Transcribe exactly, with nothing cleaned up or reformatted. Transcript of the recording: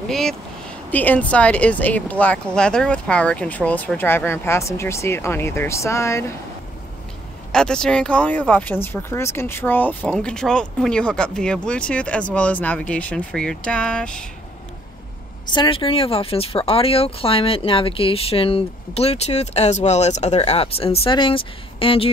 Underneath. The inside is a black leather with power controls for driver and passenger seat on either side. At the steering column, you have options for cruise control, phone control when you hook up via Bluetooth, as well as navigation for your dash. Center screen, you have options for audio, climate, navigation, Bluetooth, as well as other apps and settings. And you